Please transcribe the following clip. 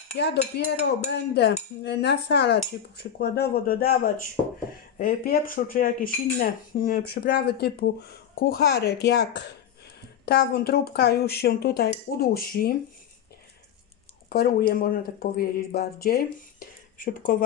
Ja dopiero będę nasalać i przykładowo dodawać pieprzu czy jakieś inne przyprawy typu kucharek, jak ta wątróbka już się tutaj udusi, paruje, można tak powiedzieć bardziej szybko.